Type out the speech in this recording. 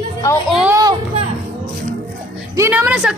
Oo. Di naman na sa.